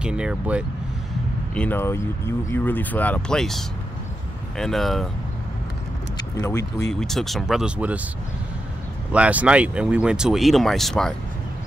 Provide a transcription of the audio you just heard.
In there, but you know, you really feel out of place. And you know, we took some brothers with us last night, and we went to an Edomite spot.